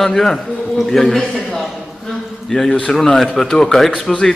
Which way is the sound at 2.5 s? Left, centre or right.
Centre.